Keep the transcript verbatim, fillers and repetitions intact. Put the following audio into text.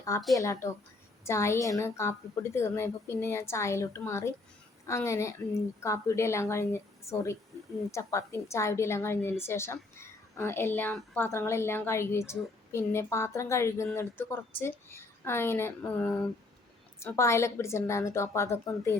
കാപ്പിയല്ല കേട്ടോ, ചായയാണ്. കാപ്പിപ്പൊടി തീർന്നു പിന്നെ ഞാൻ ചായയിലോട്ട് മാറി. അങ്ങനെ കാപ്പികുടിയെല്ലാം കഴിഞ്ഞ്, സോറി, ചപ്പാത്തി ചായകുടിയെല്ലാം കഴിഞ്ഞതിന് ശേഷം എല്ലാം പാത്രങ്ങളെല്ലാം കഴുകി വെച്ചു. പിന്നെ പാത്രം കഴുകുന്നിടത്ത് കുറച്ച് ഇങ്ങനെ പായലൊക്കെ പിടിച്ചിട്ടുണ്ടായിരുന്നു കേട്ടോ. അപ്പോൾ അതൊക്കെ ഒന്ന് തേച്ച്.